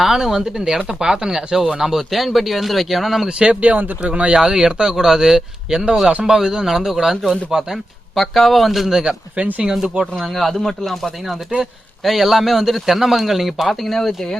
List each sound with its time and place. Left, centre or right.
0.0 s a man's voice: centre
3.2 s speech: right
3.6 s speech: right
4.4 s speech: centre
7.5 s speech: right
8.1 s a man's voice: centre